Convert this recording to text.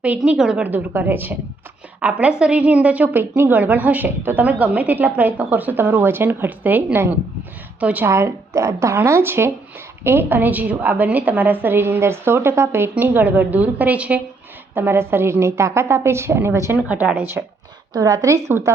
પેટની ગડબડ દૂર કરે છે. આપણા શરીરની અંદર જો પેટની ગડબડ હશે તો તમે ગમે તેટલા પ્રયત્નો કરશો, તમારું વજન ઘટશે નહીં. તો ધાણા છે એ અને જીરું, આ બંને તમારા શરીરની અંદર 100% પેટની ગડબડ દૂર કરે છે, તમારા શરીરને તાકાત આપે છે અને વજન ઘટાડે છે. તો રાત્રે સૂતા